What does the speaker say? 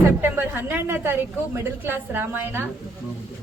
September 12ನೇ ತಾರೀಕು middle class Ramayana.